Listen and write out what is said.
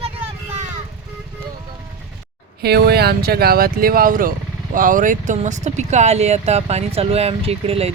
हे होय आमच्या गावातले वावरं. वावरात तर मस्त पिकं आले. आता पाणी चालू आहे आमच्या इकडे लय.